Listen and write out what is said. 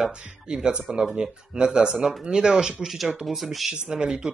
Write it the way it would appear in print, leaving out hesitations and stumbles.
I wraca ponownie na trasę. No, nie dało się puścić autobusu, byście się zastanawiali.